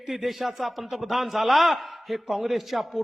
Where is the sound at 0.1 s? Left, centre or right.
Centre.